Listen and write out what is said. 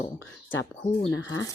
2 จับคู่นะคะ